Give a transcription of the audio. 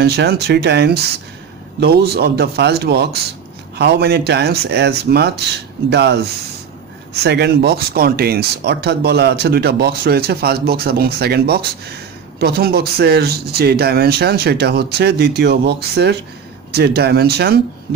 Dimension three times those of the first box, how many times as much does second box contains? অর্থাৎ বলা আছে দুইটা box রয়েছে, first box এবং second box. প্রথম বক্সের যে ডাইমেনশন সেটা হচ্ছে দ্বিতীয় বক্সের যে ডাইমেনশন।